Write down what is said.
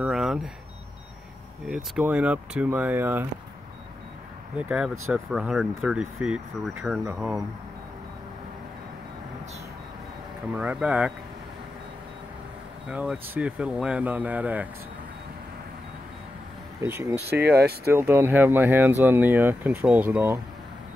Around. It's going up to my, I think I have it set for 130 feet for return to home. It's coming right back. Now let's see if it'll land on that X. As you can see, I still don't have my hands on the controls at all.